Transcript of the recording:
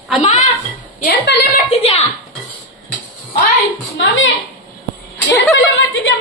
ಅಮ್ಮ, ಏನ್ ಪಲ್ಯ ಮಾಡ್ತಿದ್ಯಾ? ಓಯ್ ಮಮ್ಮಿ, ಏನ್ ಪಲ್ಯ ಮಾಡ್ತಿದ್ಯಾ?